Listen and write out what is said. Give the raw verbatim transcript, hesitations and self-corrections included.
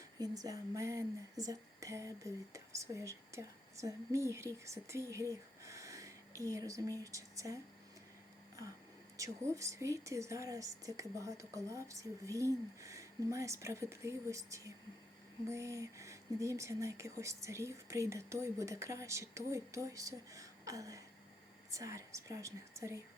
Він за мене, за тебе віддав своє життя, за мій гріх, за твій гріх. І розуміючи це, а чого в світі зараз тільки багато колапсів, війн, немає справедливості, ми надіємося на якихось царів, прийде той, буде краще, той, той, сьой. Але цар справжніх царів.